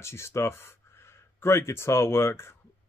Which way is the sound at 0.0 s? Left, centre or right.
Left.